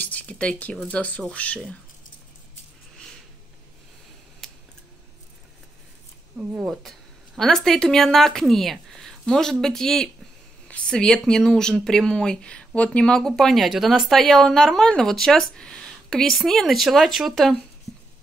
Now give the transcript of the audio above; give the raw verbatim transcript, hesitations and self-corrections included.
Листики такие вот засохшие. Вот. Она стоит у меня на окне. Может быть, ей свет не нужен прямой. Вот не могу понять. Вот она стояла нормально, вот сейчас к весне начала что-то.